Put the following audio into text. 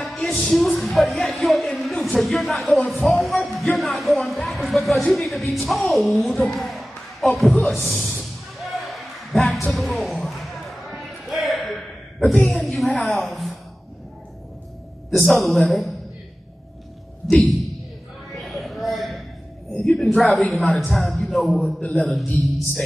Issues, but yet you're in neutral. You're not going forward, you're not going backwards, because you need to be told or pushed back to the Lord. But then you have this other letter, D. If you've been driving any amount of time, you know what the letter D stands